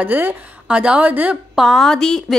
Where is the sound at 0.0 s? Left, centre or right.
Right.